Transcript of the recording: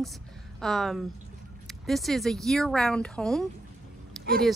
This is a year-round home. It is.